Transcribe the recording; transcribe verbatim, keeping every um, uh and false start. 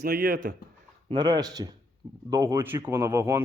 Знаєте, нарешті довгоочікувана вагон.